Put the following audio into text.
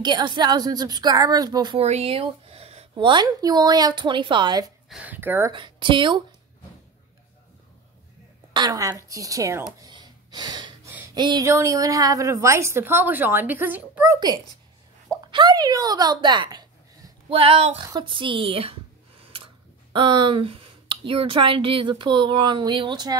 Get 1,000 subscribers before you. One, you only have 25. Grr. Two, I don't have a channel. And you don't even have a device to publish on because you broke it. How do you know about that? Well, let's see. You were trying to do the Pull Wrong Weevil challenge.